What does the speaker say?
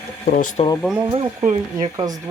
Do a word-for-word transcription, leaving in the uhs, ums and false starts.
Просто робимо вилку, яка з